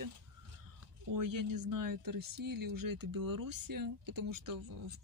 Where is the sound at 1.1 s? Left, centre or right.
Right.